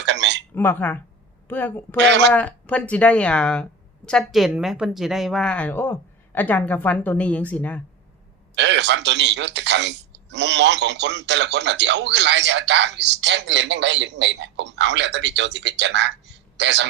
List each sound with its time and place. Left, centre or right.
0.0 s a sound: right
0.5 s a woman's voice: centre
2.0 s a man's voice: right
2.3 s speech: centre
8.5 s a man's voice: right